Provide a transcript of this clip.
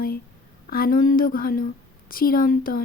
আনন্দঘন, চিরন্তন।